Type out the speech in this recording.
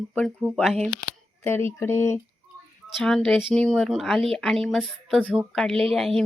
पण खूप आहे. तर इकडे छान रेशनिंगवरून आली आणि मस्त झोप काढलेली आहे.